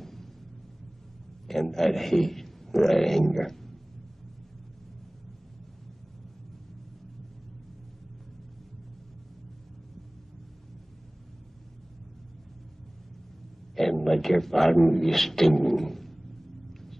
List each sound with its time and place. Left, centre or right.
0.0 s a sound: centre
1.5 s a man's voice: centre
13.7 s speech: centre